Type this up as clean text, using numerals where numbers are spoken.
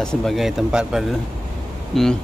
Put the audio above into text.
Sebagai tempat.